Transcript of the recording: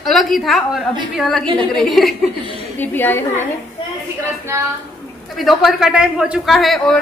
अलग ही था और अभी भी अलग ही लग रही है। ये भी आए हुए हैं। अभी दोपहर का टाइम हो चुका है और।